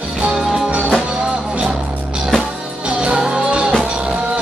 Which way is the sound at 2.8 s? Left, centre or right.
Right.